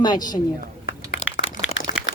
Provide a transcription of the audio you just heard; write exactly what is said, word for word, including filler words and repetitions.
Німеччині.